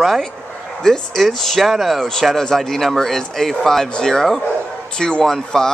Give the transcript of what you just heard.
Right? This is Shadow. Shadow's ID number is A50215.